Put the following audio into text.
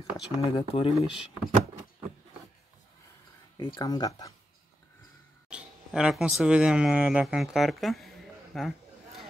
Facem legăturile și e cam gata. Iar acum să vedem dacă încarcă. Da?